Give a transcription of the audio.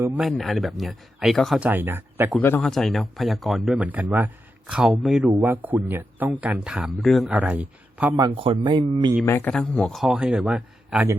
แม่นอะไรแบบเนี้ยไอ้ก็เข้าใจนะแต่คุณก็ต้องเข้าใจนะพยากรณ์ด้วยเหมือนกันว่าเขาไม่รู้ว่าคุณเนี่ยต้องการถามเรื่องอะไรเพราะบางคนไม่มีแม้กระทั่งหัวข้อให้เลยว่าอย่าง